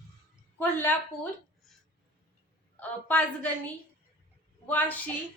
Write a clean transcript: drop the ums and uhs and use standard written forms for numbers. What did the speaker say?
Kolhapur, Panchgani, Vashi.